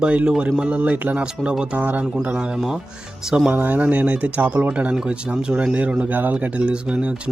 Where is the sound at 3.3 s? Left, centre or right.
Centre.